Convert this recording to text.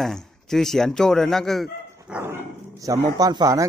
Chư xiên chô đơ ꞌnớ ꞌcọ sắm ꞌmá ꞌpán phả ꞌnớ.